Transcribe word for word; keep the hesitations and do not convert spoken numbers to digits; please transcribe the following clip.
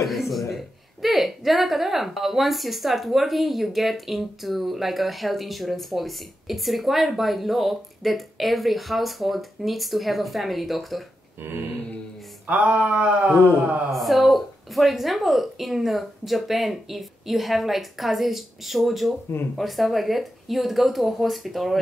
いね、それ。で、じゃなかったら、uh, once you start working, you get into like a health insurance policy. It's required by law that every household needs to have a family doctor. うん。ああ。 So, for example, in uh, Japan, if you have like kaze shoujo うん or stuff like that, you would go to a hospital or